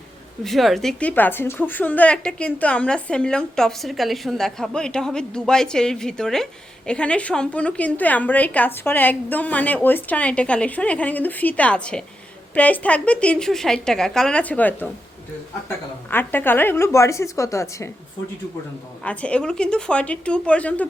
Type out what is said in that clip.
Viewer দেখতেই পাচ্ছেন, খুব সুন্দর একটা কিন্তু আমরা সেমিলং টপসের কালেকশন দেখাবো। এটা হবে দুবাই চেরির ভিতরে। এখানে সম্পূর্ণ কিন্তু এমব্রয়ডারি কাজ করা, একদম মানে ওয়েস্টার্ন একটা কালেকশন। এখানে কিন্তু ফিতা আছে। প্রাইস থাকবে 360 টাকা। কালার আছে কত? এটা আটটা কালার। আটটা কালার। এগুলো বডি সাইজ কত আছে? 42 পর্যন্ত হবে। আচ্ছা, এগুলো কিন্তু 42 পর্যন্ত।